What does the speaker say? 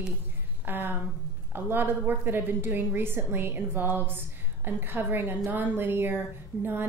A lot of the work that I've been doing recently involves uncovering a nonlinear,